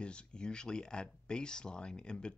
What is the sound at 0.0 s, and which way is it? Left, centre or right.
Speech, left.